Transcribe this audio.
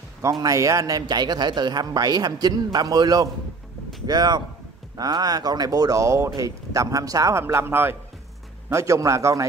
Con này á, anh em chạy có thể từ 27, 29, 30 luôn. Ghê không? Đó, con này bô độ thì tầm 26, 25 thôi. Nói chung là con này.